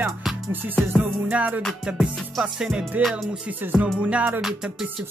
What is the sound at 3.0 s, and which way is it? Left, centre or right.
Music, right.